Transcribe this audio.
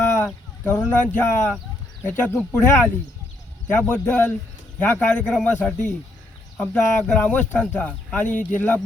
तरुणांच्या ह्याच्यातून पुढे आली, त्याबद्दल ह्या कार्यक्रमासाठी आमचा ग्रामस्थांचा आणि जिल्हा.